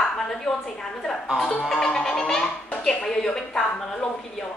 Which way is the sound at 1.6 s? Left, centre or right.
Centre.